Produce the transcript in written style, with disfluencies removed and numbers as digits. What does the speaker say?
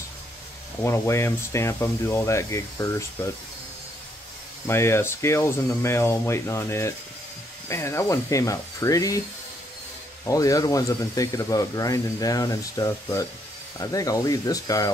I want to weigh them, stamp them, do all that gig first, but my scale's in the mail. I'm waiting on it. Man, that one came out pretty. All the other ones I've been thinking about grinding down and stuff, but I think I'll leave this guy.